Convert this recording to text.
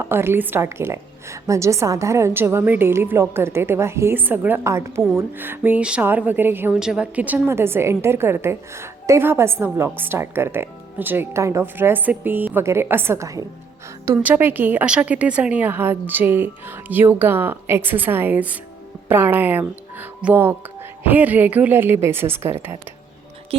Early start केलं आहे. म्हणजे साधारण जेव्हा मी डेली व्लॉग करते तेव्हा हे सगळं आटपून मी शावर वगैरे घेऊन जेव्हा किचनमध्ये जे एंटर करते तेव्हापासून व्लॉग स्टार्ट करते, म्हणजे kind of recipe वगैरे असं काही. तुमच्यापैकी अशा किती जणी आहात जे योगा, एक्सरसाइज, प्राणायाम, वॉक हे रेग्युलरली बेसिस करतात? की?